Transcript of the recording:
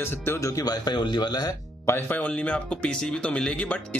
सकते हो जो कि वाईफाई ओनली वाला है। वाईफाई ओनली में आपको पीसीबी तो मिलेगी, बट।